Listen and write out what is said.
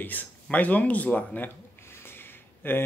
Mas vamos lá, né?